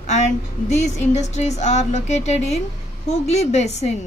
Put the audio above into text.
And these industries are located in Hooghly Basin.